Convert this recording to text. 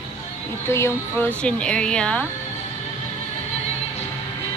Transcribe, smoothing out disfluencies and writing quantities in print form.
Ito yung frozen area.